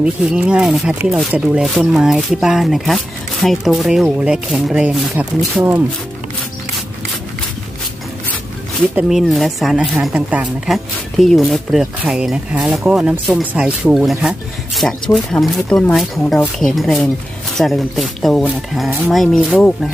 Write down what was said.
วิธีง่ายๆนะคะ ที่เราจะดูแลต้นไม้ที่บ้านนะคะ ให้โตเร็วและแข็งแรงนะคะคุณผู้ชม วิตามินและสารอาหารต่างๆนะคะ ที่อยู่ในเปลือกไข่นะคะ แล้วก็น้ำส้มสายชูนะคะ จะช่วยทำให้ต้นไม้ของเราแข็งแรงเจริญเติบโตนะคะ ไม่มีโรคนะคะ